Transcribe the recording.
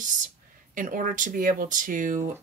In order to be able to